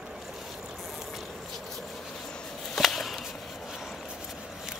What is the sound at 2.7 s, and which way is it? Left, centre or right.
Whip, centre.